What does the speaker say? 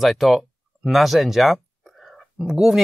To narzędzia, głównie.